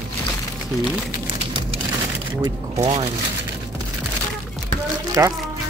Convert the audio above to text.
See? With corn. Siya?